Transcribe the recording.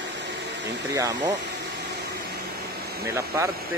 Entriamo nella parte